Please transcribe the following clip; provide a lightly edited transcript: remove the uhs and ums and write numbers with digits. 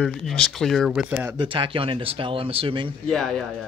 You just clear with the Tachyon and the spell, I'm assuming? Yeah.